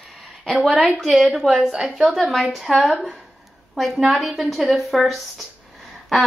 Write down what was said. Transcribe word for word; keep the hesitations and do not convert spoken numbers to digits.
And what I did was I filled up my tub, like not even to the first